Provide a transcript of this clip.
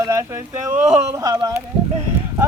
হইছে ও বাবা রে।